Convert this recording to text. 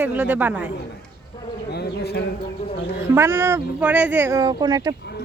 এগুলো দিয়ে বানায়। বানানোর পরে যে কোন একটা।